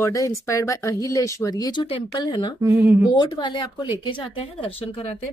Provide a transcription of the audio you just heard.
Border inspired by Ahileshwar. ये जो temple है ना, बोट वाले आपको लेके जाते हैं, दर्शन कराते हैं।